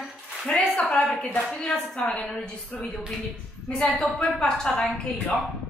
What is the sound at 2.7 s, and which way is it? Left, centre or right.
A woman's voice, centre.